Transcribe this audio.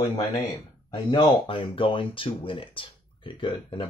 My name. I know I am going to win it. Okay, good. And